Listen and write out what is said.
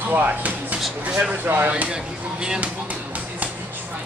Watch. Move your head, Rosario. You gotta keep your hands moving.